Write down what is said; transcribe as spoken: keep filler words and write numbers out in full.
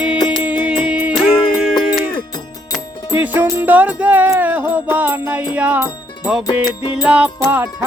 কি সুন্দর দেহ বানাইয়া ভবে দিলা পাঠা।